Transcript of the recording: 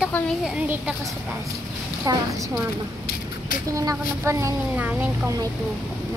Andito ako sa taas. Kasama ko si Mama. Titingnan ako ng pananim namin kung may tubo na.